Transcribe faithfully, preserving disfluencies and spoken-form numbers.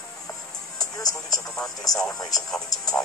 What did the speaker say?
Here's footage of the birthday celebration coming to you live.